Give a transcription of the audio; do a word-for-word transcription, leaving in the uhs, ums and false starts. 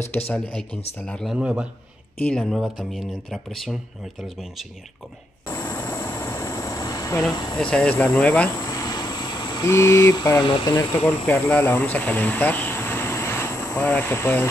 Que sale hay que instalar la nueva y la nueva también entra a presión. Ahorita les voy a enseñar cómo. Bueno, esa es la nueva y para no tener que golpearla la vamos a calentar para que puedan.